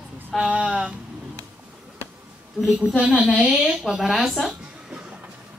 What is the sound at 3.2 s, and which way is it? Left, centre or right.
Speech, right.